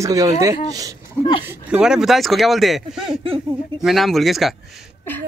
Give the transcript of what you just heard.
इसको क्या बोलते हैं? अरे बता, इसको क्या बोलते हैं? मैं नाम भूल गया इसका।